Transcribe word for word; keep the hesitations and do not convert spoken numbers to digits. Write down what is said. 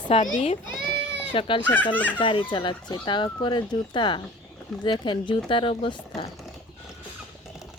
সাদিফ সকাল সকাল গাড়ি চালাচ্ছে, তারপরে জুতা দেখেন, জুতার অবস্থা।